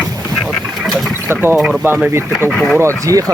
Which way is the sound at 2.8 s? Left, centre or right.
Right.